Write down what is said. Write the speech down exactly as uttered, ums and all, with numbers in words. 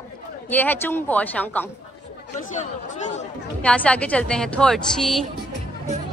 ये है 中国香港। यहाँ से आगे चलते हैं थोड़ची।